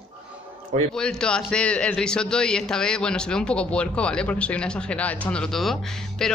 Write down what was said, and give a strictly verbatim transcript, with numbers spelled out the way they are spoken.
He vuelto a hacer el risotto y esta vez, bueno, se ve un poco puerco, ¿vale? Porque soy una exagerada echándolo todo, pero...